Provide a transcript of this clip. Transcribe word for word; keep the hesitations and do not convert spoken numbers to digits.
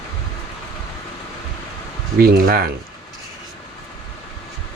วิ่งล่าง